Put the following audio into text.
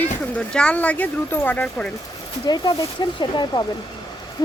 সুন্দর, যার লাগে দ্রুত অর্ডার করেন, যেটা দেখছেন সেটাই পাবেন।